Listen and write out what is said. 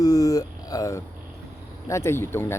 น่าจะอยู่ตรงนั้น